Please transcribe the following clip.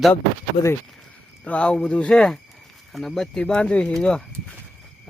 ધબ બધું. તો આવું બધું છે અને બત્તી બાંધવી છે જો.